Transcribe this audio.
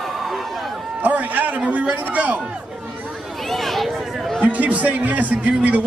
All right, Adam, are we ready to go? You keep saying yes and giving me the